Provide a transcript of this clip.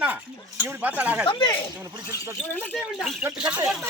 இப்படி பார்த்தால் ஆகாது. தம்பி. இவனை பிடிச்சி இழுத்து கட்டு. இவன் என்ன செய்ய வேண்டாம்? கட்டு கட்டு.